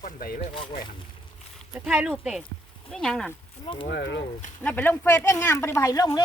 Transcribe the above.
คนใดเลยออกไว้หั่น ไปถ่ายรูปเตะได้หยังนั่น โอ้ยลง นั่นไปลงเฟซได้งามบ่ได้ไปลงเลย